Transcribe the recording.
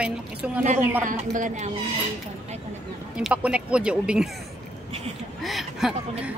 Isu nga no rummuar na. Imbaga ni amo ay connect na. Impakonek ko di ubing. Pakonek mo.